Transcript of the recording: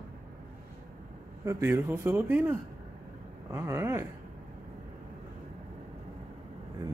A beautiful Filipina. All right. And